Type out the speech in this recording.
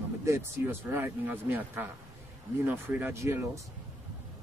I'm dead serious right now as mi a talk. Mi nuh afraid a jailhouse.